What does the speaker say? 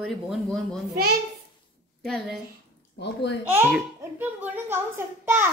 बरी भोवन भोवन भोवन. फ्रेंड्स. क्या रे हो पळय. ए, तूं बनून खावंक शकता.